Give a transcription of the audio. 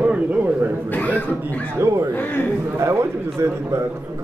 Don't worry, don't worry, my friend. Let him eat. Don't worry. I want you to send it back.